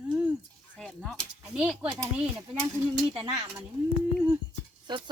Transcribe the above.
แซ่บเนาะ อันนี้กล้วยตานีเนี่ยเป็นยังคือมีแต่น้ำอันนี้ ส